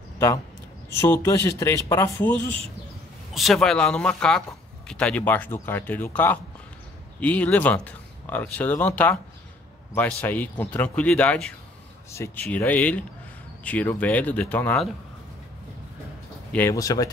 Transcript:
Tá? Soltou esses três parafusos, você vai lá no macaco que tá debaixo do cárter do carro e levanta. A hora que você levantar, vai sair com tranquilidade. Você tira ele, tira o velho detonado, e aí você vai ter